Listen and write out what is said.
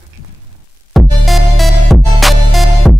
(no speech)